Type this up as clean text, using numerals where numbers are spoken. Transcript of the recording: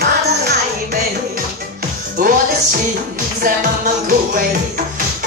的暧昧，我的心在慢慢枯萎。